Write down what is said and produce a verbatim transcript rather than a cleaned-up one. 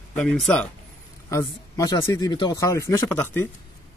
לממסר. אז מה שעשיתי בתור התחלה לפני שפתחתי,